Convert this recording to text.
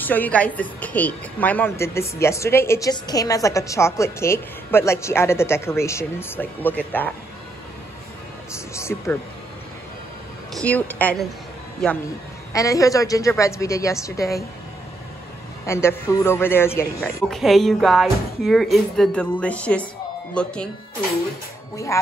Show you guys this cake. My mom did this yesterday. It just came as like a chocolate cake, but like she added the decorations. Like, look at that. It's super cute and yummy. And then here's our gingerbreads we did yesterday. And the food over there is getting ready. Okay, you guys, here is the delicious looking food. We have